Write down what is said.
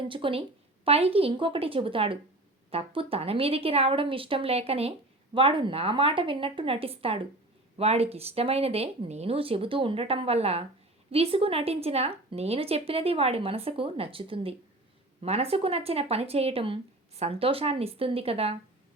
ఉంచుకుని పైకి ఇంకొకటి చెబుతాడు. తప్పు తన మీదికి రావడం ఇష్టం లేకనే వాడు నా మాట విన్నట్టు నటిస్తాడు. వాడికిష్టమైనదే నేను చెబుతూ ఉండటం వల్ల విసుగు నటించినా నేను చెప్పినది వాడి మనసుకు నచ్చుతుంది. మనసుకు నచ్చిన పని చేయటం సంతోషాన్నిస్తుంది కదా.